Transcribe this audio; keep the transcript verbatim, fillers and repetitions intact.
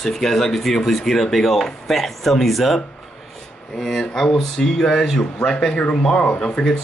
So if you guys like this video, please get a big old fat thumbies up. And I will see you guys right back here tomorrow. Don't forget to